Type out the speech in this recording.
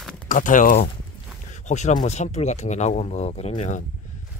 같아요. 혹시나 뭐 산불 같은 거 나고 뭐 그러면.